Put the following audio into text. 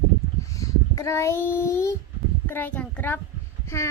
ក្រៃកង្ក្រប។